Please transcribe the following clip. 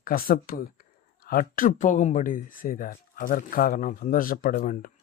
கசப்பு அற்று போகும்படி செய்தார். அதற்காக நாம் சந்தோஷப்பட வேண்டும்.